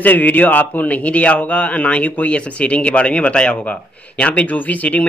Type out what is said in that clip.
Video आपको नहीं दिया होगा, ना ही कोई ये सब सेटिंग के बारे में बताया होगा। यहाँ पे जो भी सेटिंग।